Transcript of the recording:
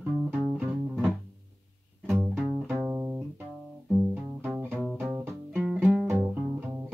(no speech)